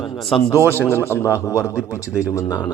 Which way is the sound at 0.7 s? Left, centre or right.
Left.